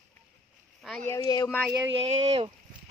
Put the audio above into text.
มาเยวเยวมาเยวเยว